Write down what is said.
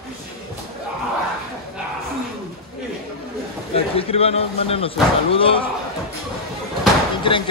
Aquí escríbanos, mándenos sus saludos. ¿Quién creen que